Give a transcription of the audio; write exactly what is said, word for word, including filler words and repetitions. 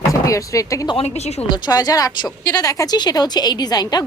Viewers, রেটটা কিন্তু অনেক বেশি সুন্দর, ছয় হাজার আটশো। যেটা দেখাচ্ছি সেটা হচ্ছে এই ডিজাইনটা।